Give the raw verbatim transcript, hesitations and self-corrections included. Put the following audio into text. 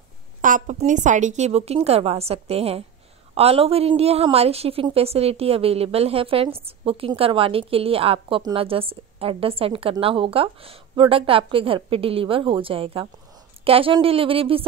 आप अपनी साड़ी की बुकिंग करवा सकते हैं। ऑल ओवर इंडिया हमारी shipping facility available है फ्रेंड्स। बुकिंग करवाने के लिए आपको अपना just address send करना होगा, प्रोडक्ट आपके घर पे डिलीवर हो जाएगा। Cash on delivery भी।